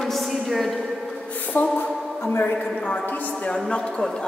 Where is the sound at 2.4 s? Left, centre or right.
Left.